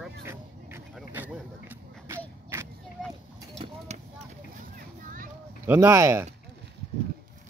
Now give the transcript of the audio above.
Up, so I don't know when, but. Lanaya.